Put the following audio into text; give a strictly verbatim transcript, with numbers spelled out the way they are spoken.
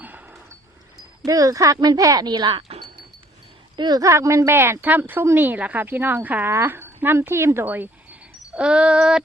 ดื้อคักแม่นแพะนี่ล่ะ ดื้อคักแม่นแบนทำซุ่มนี่ล่ะค่ะ พี่น้องค่ะนำทีมโดย เอิร์ด